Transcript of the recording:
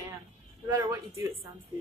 No matter what you do, it sounds